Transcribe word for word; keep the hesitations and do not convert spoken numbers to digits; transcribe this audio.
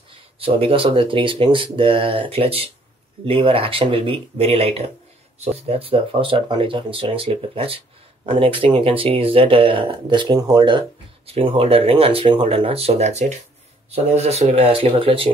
So because of the three springs, the clutch lever action will be very lighter. So that's the first advantage of installing slipper clutch. And the next thing you can see is that uh, the spring holder, spring holder ring and spring holder nut. So that's it. So there's the slipper, uh, slipper clutch.